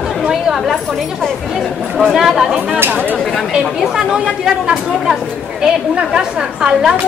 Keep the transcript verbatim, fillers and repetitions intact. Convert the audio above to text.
No he ido a hablar con ellos a decirles nada, de nada. Empiezan hoy a tirar unas obras, eh, una casa al lado.